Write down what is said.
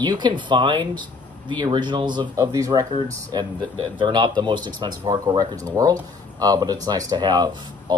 You can find the originals of these records, and they're not the most expensive hardcore records in the world, but it's nice to have